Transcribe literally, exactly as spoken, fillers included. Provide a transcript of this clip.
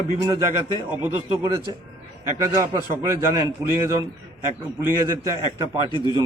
বিভিন্ন জায়গাতে অপদস্থ করেছে। একটা যা আপনারা সকলে জানেন, পুলিং এজেন্ট এক পুলিং এজেন্টটা একটা পার্টি দুজন।